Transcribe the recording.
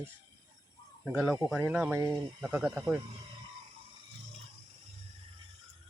Nagalaw ko kanina, may nakagat ako eh.